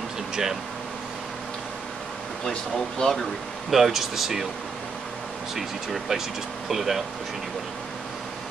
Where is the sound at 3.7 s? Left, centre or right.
Centre.